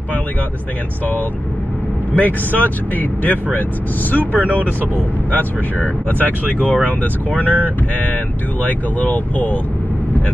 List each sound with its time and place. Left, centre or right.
2.1 s speech: left